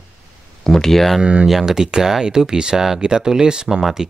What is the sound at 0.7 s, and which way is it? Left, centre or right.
Speech, centre.